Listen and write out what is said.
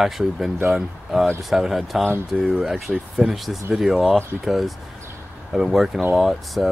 Actually been done. Just haven't had time to actually finish this video off because I've been working a lot.